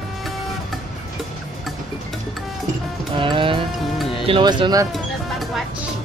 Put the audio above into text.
Ah, ¿Quién lo va a estrenar? Un smartwatch.